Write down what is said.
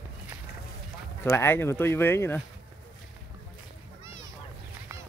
ខ្លែងនឹងកន្ទុយវែងណា។